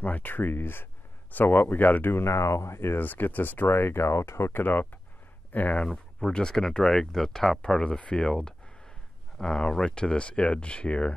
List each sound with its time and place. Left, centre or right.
0.0 s speech: left
2.1 s speech: left
3.0 s speech: left
5.9 s speech: centre